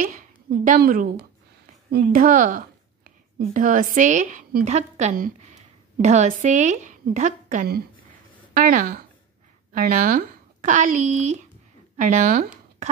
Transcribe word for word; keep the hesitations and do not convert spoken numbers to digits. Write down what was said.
डमरू। ढ, ढ से ढक्कन, ढ से ढक्कन। अण, अण खाली, अण।